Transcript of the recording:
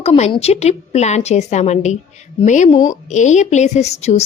ఒక మంచి trip plan చేస్తామండి. మేము ఏ ఏ ప్లేసెస్.